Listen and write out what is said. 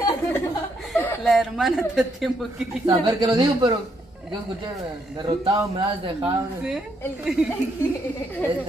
La hermana de tiempo que... Saber que lo digo, pero yo escuché, derrotado me has dejado. ¿Sí?